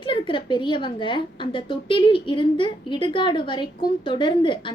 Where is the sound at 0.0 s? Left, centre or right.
Left.